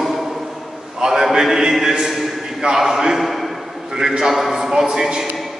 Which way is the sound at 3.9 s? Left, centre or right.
Centre.